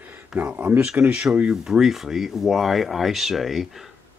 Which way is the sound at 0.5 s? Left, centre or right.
Right.